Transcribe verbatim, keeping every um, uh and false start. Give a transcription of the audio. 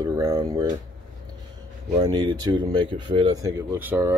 Around where, where I needed to to make it fit. I think it looks all right.